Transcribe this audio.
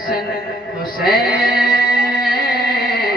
Hasan Hussain.